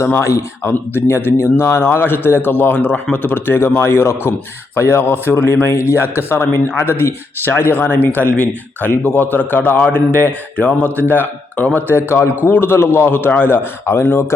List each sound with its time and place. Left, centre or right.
0.1 s speech: left
0.6 s a man's voice: left
12.0 s a man's voice: left
13.1 s a man's voice: left